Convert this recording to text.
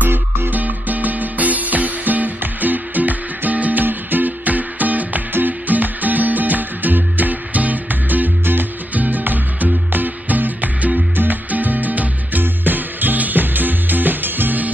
(no speech)